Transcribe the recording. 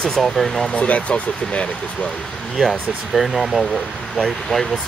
This is all very normal. So that's also thematic as well. Yes, it's very normal. White was.